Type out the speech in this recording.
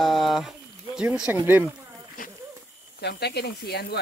Chiến săn đêm.